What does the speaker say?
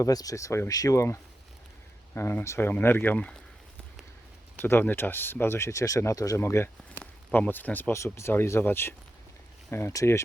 Wesprzeć swoją siłą, swoją energią. Cudowny czas. Bardzo się cieszę na to, że mogę pomóc w ten sposób zrealizować czyjeś